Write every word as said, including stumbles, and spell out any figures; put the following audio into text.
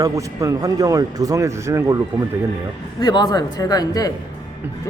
하고 싶은 환경을 조성해 주시는 걸로 보면 되겠네요. 네, 맞아요. 제가 이제.